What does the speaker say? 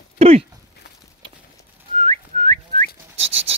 Three.